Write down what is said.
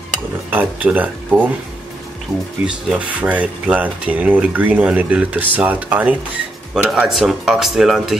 Gonna add to that, boom. 2 pieces of fried plantain. You know the green one with the little salt on it. Gonna add some oxtail onto